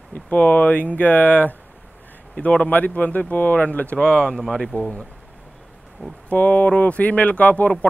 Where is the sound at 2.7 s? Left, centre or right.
Left.